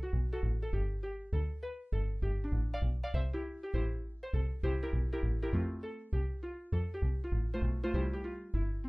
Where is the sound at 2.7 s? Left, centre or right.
Centre.